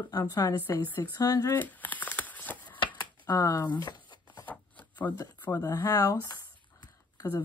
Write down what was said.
I'm trying to save 600 for the house, because